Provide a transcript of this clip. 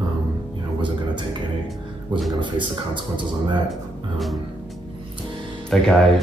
You know, wasn't going to take any, wasn't going to face the consequences on that. That guy.